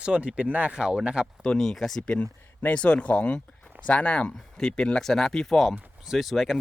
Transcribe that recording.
โซนที่เป็นหน้าเขานะครับ ตัวนี้ก็สิเป็นในโซนของสระน้ำที่เป็นลักษณะ freeform สวยๆกัน